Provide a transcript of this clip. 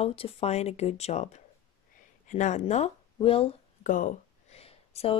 To find a good job. هنا عندنا will go. So.